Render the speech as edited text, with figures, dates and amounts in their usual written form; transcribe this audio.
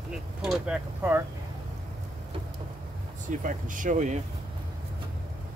Let me pull it back apart. See if I can show you.